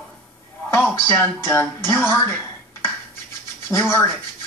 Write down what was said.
Folks, Dun, dun, dun. You heard it. You heard it.